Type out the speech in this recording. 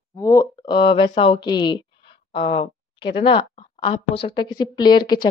वो वैसा हो कि कहते हैं ना, आप हो सकता है किसी प्लेयर के।